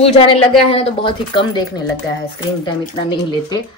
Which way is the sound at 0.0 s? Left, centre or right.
Centre.